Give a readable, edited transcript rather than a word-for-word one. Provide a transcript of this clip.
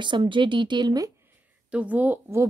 समझे डिटेल में, तो वो।